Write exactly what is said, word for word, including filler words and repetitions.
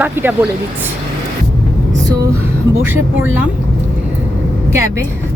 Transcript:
বাকিটা বলে দিচ্ছি। সো বসে পড়লাম ক্যাবে।